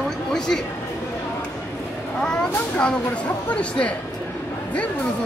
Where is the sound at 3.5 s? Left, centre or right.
Centre.